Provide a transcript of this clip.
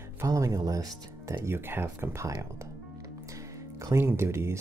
following a list that you have compiled. Cleaning duties.